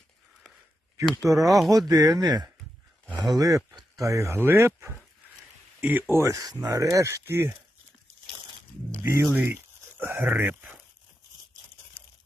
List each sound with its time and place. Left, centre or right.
1.2 s speech: right
1.5 s speech: centre
1.9 s speech: right
9.0 s speech: right
9.3 s speech: right